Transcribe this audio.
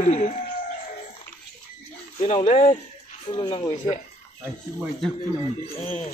जोंनावलै खुलुमनांगौ एसे।